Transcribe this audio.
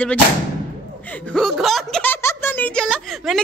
वो कौन कह रहा था नहीं चला? मैंने।